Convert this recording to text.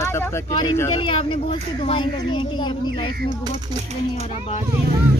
तब तक और इनके लिए आपने बहुत सी दुआएं करनी है कि ये अपनी लाइफ में बहुत खुश रहें और आबाद रहें।